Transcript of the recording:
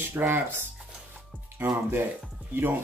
Straps that you don't